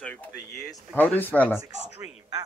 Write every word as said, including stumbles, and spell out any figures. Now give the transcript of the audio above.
Over the years How do you spell that? Extreme.